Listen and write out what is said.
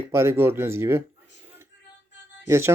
Yekpare gördüğünüz gibi. Geçen